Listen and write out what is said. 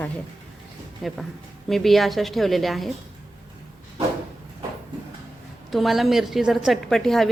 आहे. हे पहा, मी बिया अशाच ठेवलेल्या आहेत. तुम्हाला मिरची जर चटपटी हवी.